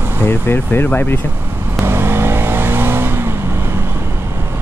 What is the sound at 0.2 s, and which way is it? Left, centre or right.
Speech, left.